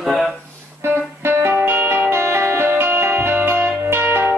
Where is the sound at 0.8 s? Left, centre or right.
Right.